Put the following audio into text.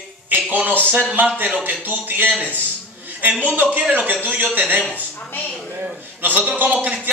conocer más de lo que tú tienes. El mundo quiere lo que tú y yo tenemos. Amén. Nosotros como cristianos